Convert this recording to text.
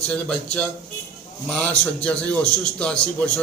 ছেলে বাচ্চা, মা শয্যাশায়ী অসুস্থ, 80 বছর।